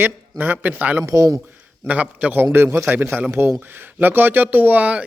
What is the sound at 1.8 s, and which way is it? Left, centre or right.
Speech, right.